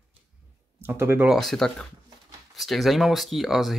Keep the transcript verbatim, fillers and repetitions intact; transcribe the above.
A to by bylo asi tak z těch zajímavostí a z